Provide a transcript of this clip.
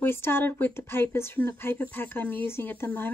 We started with the papers from the paper pack I'm using at the moment.